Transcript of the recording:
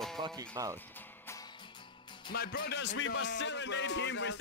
Fucking mouth. My brothers, we must serenade him with